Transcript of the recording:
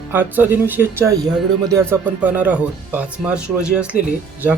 आजचा दिनविशेषच्या या व्हिडिओमध्ये आज आपण पाहणार आहोत 5 मार्च रोजी असलेले.